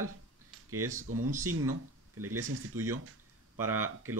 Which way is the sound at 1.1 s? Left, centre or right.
Right.